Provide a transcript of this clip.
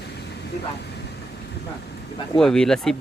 10 บาท 10 บาท กล้วยหวีละ 10